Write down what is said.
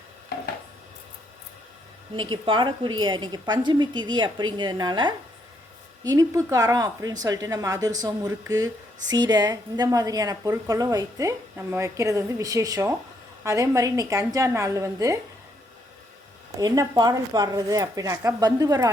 இன்றைக்கி பாடக்கூடிய இன்றைக்கி பஞ்சமி திதி அப்படிங்கிறதுனால இனிப்பு காரம் அப்படின்னு சொல்லிட்டு நம்ம அதிரசம், முறுக்கு, சீடை இந்த மாதிரியான பொருட்களும் வைத்து நம்ம வைக்கிறது வந்து விசேஷம். அதே மாதிரி இன்றைக்கி அஞ்சாம் நாள் வந்து என்ன பாடல் பாடுறது அப்படின்னாக்கா பந்துவரா.